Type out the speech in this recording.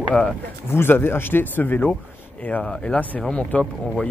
Vous avez acheté ce vélo. Et là, c'est vraiment top. On voyait.